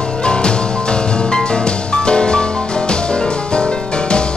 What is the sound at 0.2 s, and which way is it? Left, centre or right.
Music, left.